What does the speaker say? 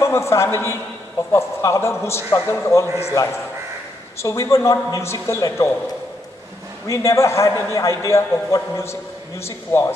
From a family of a father who struggled all his life. So we were not musical at all. We never had any idea of what music was.